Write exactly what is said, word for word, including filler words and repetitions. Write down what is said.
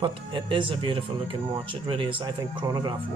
But it is a beautiful looking watch. It really is. I think chronograph.